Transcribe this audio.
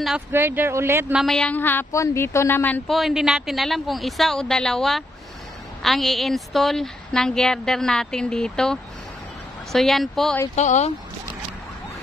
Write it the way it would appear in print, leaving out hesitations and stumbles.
Of girder ulit mamayang hapon dito naman po. Hindi natin alam kung isa o dalawa ang i-install ng girder natin dito. So yan po, ito oh.